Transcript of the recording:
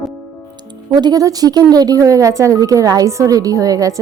ওদিকে তো chicken ready হয়ে গেছে, আর এদিকে রাইসও রেডি হয়ে গেছে।